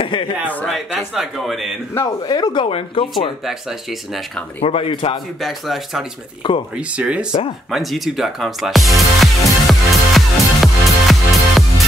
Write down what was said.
Yeah, right. That's not going in. No, it'll go in. Go for it. / Jason Nash Comedy. What about you, Todd? YouTube / Toddy Smithy. Cool. Are you serious? Yeah. Mine's youtube.com/.